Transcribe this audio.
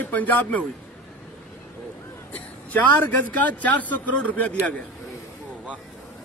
पंजाब में हुई। 4 गज का 400 करोड़ रुपया दिया गया।